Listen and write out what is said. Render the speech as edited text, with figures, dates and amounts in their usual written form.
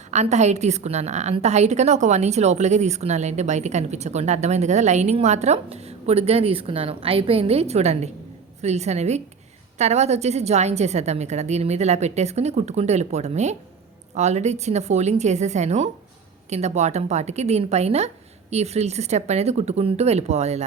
అంత హైట్ తీసుకున్నాను. అంత హైట్ కన్నా ఒక 1 ఇంచ్ లోపలికే తీసుకున్నాను లేండి, బయట కనిపించకుండా. అర్థమైంది కదా. లైనింగ్ మాత్రం పొడుగ్గానే తీసుకున్నాను. అయిపోయింది చూడండి ఫ్రిల్స్ అనేవి. తర్వాత వచ్చేసి జాయిన్ చేసేద్దాం. ఇక్కడ దీని మీద ఇలా పెట్టేసుకుని కుట్టుకుంటూ వెళ్ళిపోవడమే. ఆల్రెడీ చిన్న ఫోల్డింగ్ చేసేసాను కింద బాటమ్ పార్ట్కి. దీనిపైన ఈ ఫ్రిల్స్ స్టెప్ అనేది కుట్టుకుంటూ వెళ్ళిపోవాలి ఇలా.